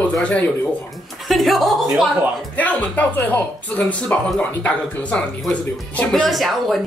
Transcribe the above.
我主要现在有硫磺。硫磺。等下我们到最后只可能吃饱饭干嘛？你打个嗝上来，你会是榴莲。我没有想要闻。